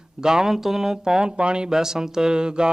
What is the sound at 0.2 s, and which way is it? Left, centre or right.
Speech, centre.